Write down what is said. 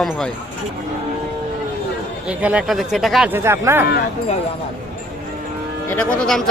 হয়। এখানে একটা দেখছি, এটা কার চাচা আপনার? এটা কত দাম?